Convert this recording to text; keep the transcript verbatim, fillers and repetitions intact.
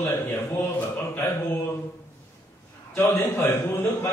Lệ nhà vua và con cái vua. Cho đến thời vua nước.